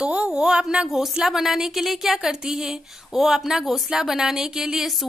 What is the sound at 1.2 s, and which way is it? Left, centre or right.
Speech, centre.